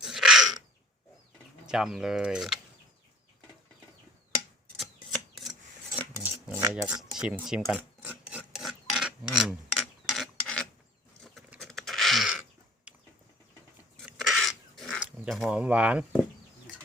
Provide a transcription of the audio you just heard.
จ้ำเลย เราอยากชิม ชิมกัน มันจะหอมหวาน